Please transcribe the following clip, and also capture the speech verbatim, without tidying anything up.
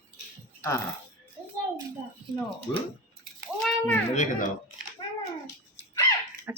আ no. হুম, রেখে দাও।